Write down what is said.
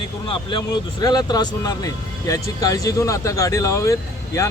जेणेकरून आपल्यामुळे दुसऱ्याला त्रास होणार नाही याची काळजी घेऊन आता गाडी लावावेत. या.